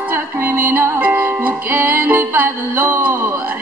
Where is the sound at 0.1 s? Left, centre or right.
Right.